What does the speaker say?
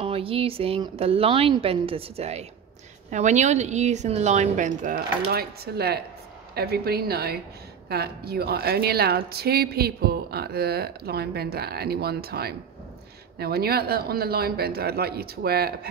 Are using the Linebender today. Now when you're using the Linebender, I like to let everybody know that you are only allowed two people at the Linebender at any one time. Now when you're on the Linebender, I'd like you to wear a pair